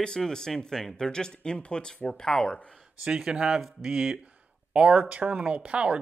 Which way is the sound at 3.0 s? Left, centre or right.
Centre.